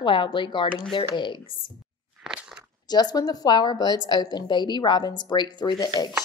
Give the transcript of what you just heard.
Loudly, guarding their eggs. Just when the flower buds open, baby robins break through the egg.